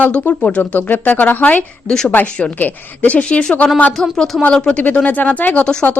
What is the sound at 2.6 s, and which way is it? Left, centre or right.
Speech, left.